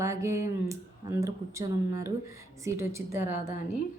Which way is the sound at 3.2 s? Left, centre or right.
Left.